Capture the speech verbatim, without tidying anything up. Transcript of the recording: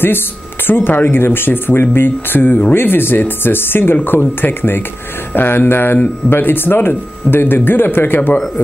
This true paradigm shift will be to revisit the single cone technique, and, and but it's not a, the, the gutta percha.